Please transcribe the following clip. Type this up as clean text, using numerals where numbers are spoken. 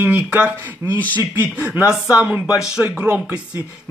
Никак не шипит на самой большой громкости.